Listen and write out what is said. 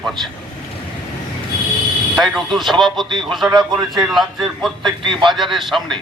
পারছে না। তাই নতুন সভাপতি ঘোষণা করেছে রাজ্যের প্রত্যেকটি বাজারের সামনে।